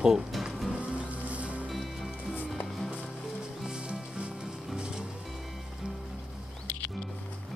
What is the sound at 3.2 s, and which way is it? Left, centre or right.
Music, centre.